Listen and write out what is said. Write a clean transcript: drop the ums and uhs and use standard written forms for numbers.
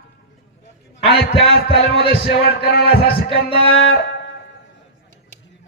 आणि त्याच तालीमध्ये शेवट करणार असा सिकंदर.